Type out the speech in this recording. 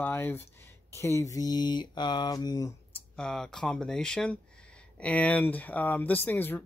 kV combination. And this thing is